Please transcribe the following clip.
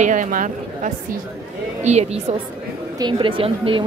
De mar, así, y erizos. Qué impresión, me dio.